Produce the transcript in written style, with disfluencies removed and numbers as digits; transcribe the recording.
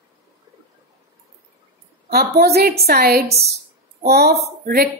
Opposite sides of